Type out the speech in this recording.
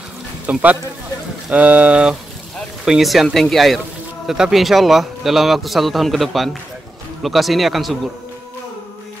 Tempat pengisian tangki air. Tetapi insya Allah dalam waktu 1 tahun ke depan, lokasi ini akan subur.